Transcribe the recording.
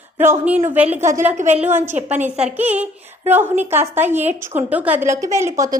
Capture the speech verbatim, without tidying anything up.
రోహిణి, నువ్వు వెళ్ళి గదిలోకి వెళ్ళు అని చెప్పనేసరికి రోహిణి కాస్త ఏడ్చుకుంటూ గదిలోకి వెళ్ళిపోతుంది.